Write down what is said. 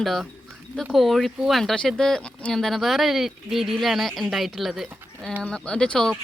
ഉണ്ടോ? ഇത് കോഴിപ്പൂവാണ്. പക്ഷെ ഇത് എന്താണ് വേറെ ഒരു രീതിയിലാണ് ഉണ്ടായിട്ടുള്ളത്. അതിന്റെ.